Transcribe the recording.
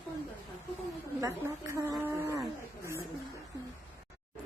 รักๆค่ะ